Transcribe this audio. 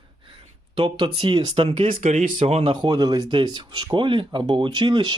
Тобто ці станки, скоріш всього, знаходились десь в школі або в училищі.